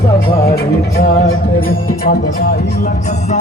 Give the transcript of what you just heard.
भारी थाट रे, माझ्या बाईला कसा.